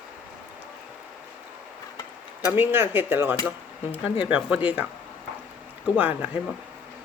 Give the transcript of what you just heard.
ก็มีงานเฮ็ดตลอดเนาะคันเฮ็ดแบบบ่ดีก็ว่าน่ะเห็นบ่